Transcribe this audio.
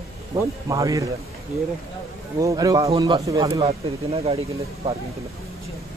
कौन? महावीर। ये रे। वो अरे वो फोन अभी बात करी थी ना गाड़ी के लिए, पार्किंग के लिए।